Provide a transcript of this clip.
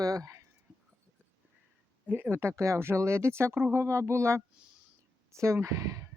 Така ожеледиця кругова була. Це.